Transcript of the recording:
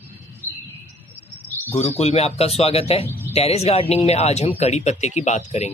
गुरुकुल में आपका स्वागत है। टेरेस गार्डनिंग में आज हम कड़ी पत्ते की बात करेंगे।